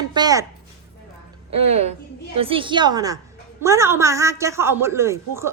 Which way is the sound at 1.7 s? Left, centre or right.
Right.